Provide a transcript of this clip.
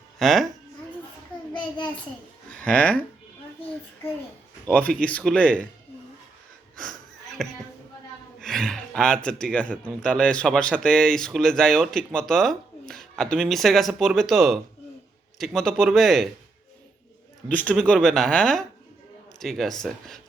হ্যাঁ হ্যাঁ, অফিক স্কুলে। আচ্ছা ঠিক আছে, তুমি তাহলে সবার সাথে স্কুলে যাইও ঠিক মতো। আর তুমি মিসের কাছে পড়বে তো? ঠিক মতো পড়বে, দুষ্টুমি করবে না? হ্যাঁ ঠিক আছে।